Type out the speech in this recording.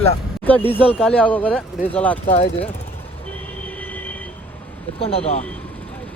Diesel ಖಾಲಿ ಆಗೋಗದೆ, diesel ಹಾಕ್ತಾ ಇದೀವಿ. ಎತ್ಕೊಂಡದು.